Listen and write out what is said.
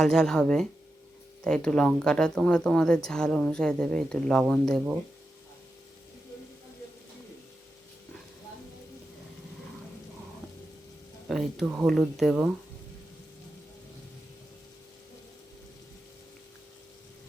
ঝাল হবে, তাই একটু লঙ্কাটা তোমরা তোমাদের ঝাল অনুসারে দেবে। একটু লবণ দেব। একটু হলুদ দেব।